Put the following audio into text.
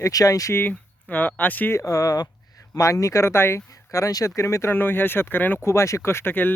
180 अशी मागणी करत आहे. कारण शेतकरी मित्रांनो, ह्या शेतकऱ्यानं खूप असे कष्ट केलेले.